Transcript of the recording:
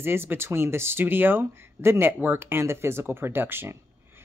Between the studio, the network, and the physical production.